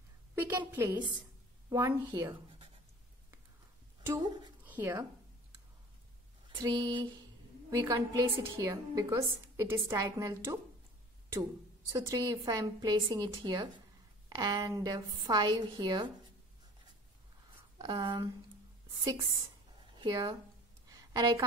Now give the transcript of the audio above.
We can place 1 here, 2 here, 3, we can't place it here because it is diagonal to 2. So 3 if I am placing it here, and 5 here, 6 here, and I can't.